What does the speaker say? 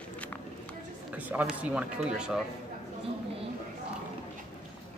Because obviously you want to kill yourself.